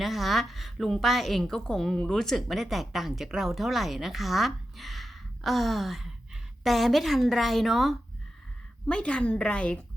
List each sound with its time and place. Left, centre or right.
0.0 s a woman's voice: centre
8.9 s a woman's voice: centre